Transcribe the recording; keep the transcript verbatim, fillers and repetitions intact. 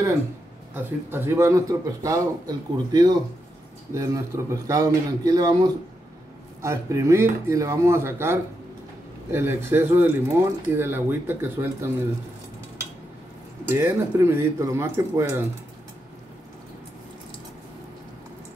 Miren, así, así va nuestro pescado, el curtido de nuestro pescado. Miren, aquí le vamos a exprimir y le vamos a sacar el exceso de limón y de la agüita que suelta, miren. Bien exprimidito, lo más que puedan.